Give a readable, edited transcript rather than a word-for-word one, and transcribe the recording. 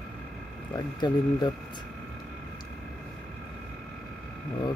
Pagkanindot.